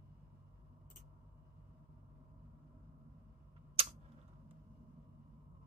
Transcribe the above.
(no speech)